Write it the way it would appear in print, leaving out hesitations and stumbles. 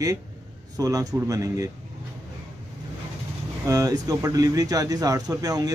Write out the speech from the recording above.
के 16 सूट बनेंगे। इसके ऊपर डिलीवरी चार्जेस 800 रुपये होंगे।